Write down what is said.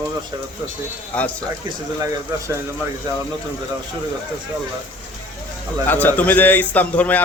ব্যবসা করতেছি। আচ্ছা। আর কিছুদিন আগে ব্যবসা মার্কেটে আবার নতুন করে আবার শুরু করতেছি। আল্লাহ আল্লাহ। আচ্ছা, তুমি যে ইসলাম ধর্মে।